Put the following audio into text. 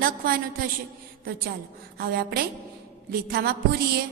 લખવાનું થશે. તો ચાલો હવે આપણે લીથામાં પૂરીએ.